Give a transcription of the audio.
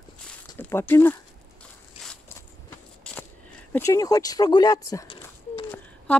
Это папина. А что, не хочешь прогуляться? А